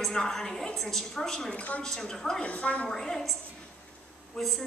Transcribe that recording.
Was not hunting eggs, and she approached him and encouraged him to hurry and find more eggs. With